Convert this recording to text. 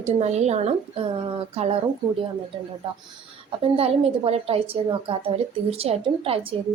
നല്ലോണം കളറും കൂടി വന്നിട്ടുണ്ട് കേട്ടോ. അപ്പോൾ എന്തായാലും ഇതുപോലെ ട്രൈ ചെയ്ത് നോക്കാത്തവർ തീർച്ചയായിട്ടും ട്രൈ ചെയ്ത്.